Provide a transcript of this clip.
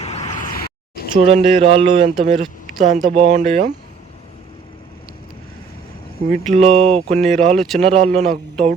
చూడండి రాళ్ళు ఎంత మెరుస్తా ఎంత బాగుండయో. వీటిలో కొన్ని రాళ్ళు చిన్న రాళ్ళు నాకు డౌట్.